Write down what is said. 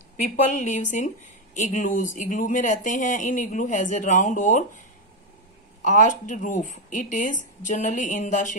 People lives in igloos, igloo में रहते हैं। In igloo has a round और arched roof. It is generally in the